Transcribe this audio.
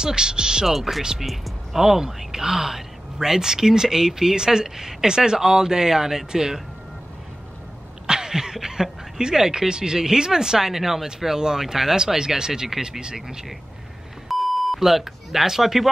Looks so crispy. Oh my God. Redskins AP. It says all day on it too. He's got a crispy signature. He's been signing helmets for a long time. That's why he's got such a crispy signature. Look, that's why people